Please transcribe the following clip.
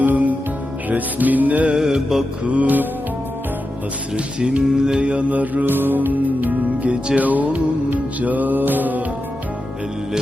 Resmine bakıp hasretimle yanarım gece olunca.